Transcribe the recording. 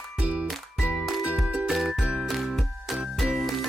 (no speech)